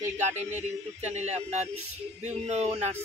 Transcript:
এই গার্ডেনের ইউটিউব চ্যানেলে আপনার বিভিন্ন।